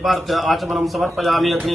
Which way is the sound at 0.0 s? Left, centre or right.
Centre.